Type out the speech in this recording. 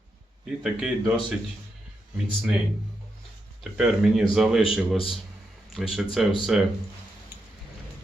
І такий досить міцний. Тепер мені залишилось лише це все.